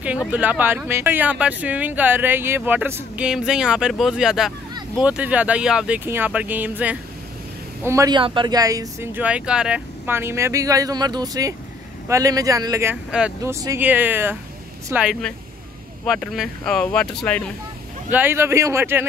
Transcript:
King Abdullah park में। यहाँ पर स्विमिंग कर रहे हैं, ये वाटर गेम्स हैं यहाँ पर बहुत ज़्यादा, बहुत ही ज़्यादा। ये आप देखें यहाँ पर गेम्स हैं। उमर यहाँ पर गाइस इंजॉय कर रहा है पानी में। अभी गाइस उमर दूसरी वाले में जाने लगे हैं, दूसरी के स्लाइड में, वाटर में, वाटर स्लाइड में। गाइस अभी उमर चढ़ने।